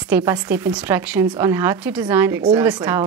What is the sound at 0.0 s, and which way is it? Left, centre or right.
Speech, centre.